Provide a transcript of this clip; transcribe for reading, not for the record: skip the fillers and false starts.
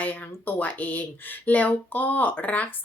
ทั้งตัวเอง แล้วก็รัก